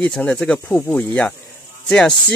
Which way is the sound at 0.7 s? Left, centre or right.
Left.